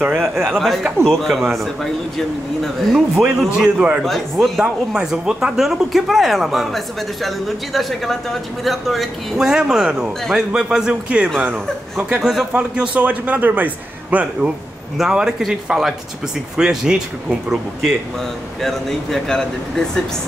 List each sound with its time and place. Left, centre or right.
0.0 s a man's voice: right
0.4 s a man's voice: centre
3.6 s a man's voice: centre
4.0 s a man's voice: centre
12.2 s a man's voice: centre
12.5 s speech: centre
15.0 s a man's voice: centre
18.6 s a man's voice: centre